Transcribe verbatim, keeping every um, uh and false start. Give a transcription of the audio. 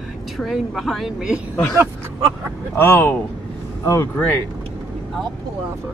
Train behind me, of course. Oh, oh, great. I'll pull off.